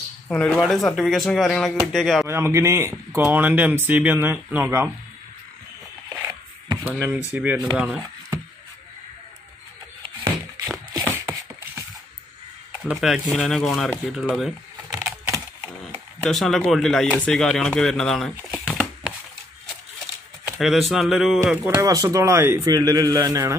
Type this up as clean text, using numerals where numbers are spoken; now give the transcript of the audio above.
അങ്ങനെ ഒരുപാട് സർട്ടിഫിക്കേഷൻ കാര്യങ്ങളൊക്കെ കിട്ടിയ കേബിൾ. നമുക്കിനി കോണിന്റെ MCB ഒന്ന് നോക്കാം. MCB വരുന്നതാണ്. നല്ല പാക്കിങ്ങിൽ തന്നെ കോൺ ഇറക്കിയിട്ടുള്ളത്. അത്യാവശ്യം നല്ല ക്വാളിറ്റി ISI കാര്യങ്ങളൊക്കെ വരുന്നതാണ്. ഏകദേശം നല്ലൊരു കുറേ വർഷത്തോളമായി ഫീൽഡിലുള്ള തന്നെയാണ്.